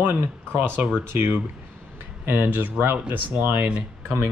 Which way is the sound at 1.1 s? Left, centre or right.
Right.